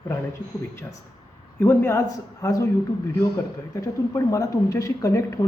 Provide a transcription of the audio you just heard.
राहण्याची खूप इच्छा असते. इवन मी आज हा जो यूट्यूब व्हिडिओ करतो आहे, त्याच्यातून पण मला तुमच्याशी कनेक्ट होण्याची.